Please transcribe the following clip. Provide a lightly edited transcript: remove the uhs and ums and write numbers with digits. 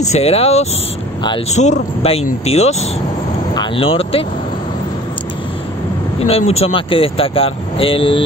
15 grados al sur, 22 al norte. Y no hay mucho más que destacar. El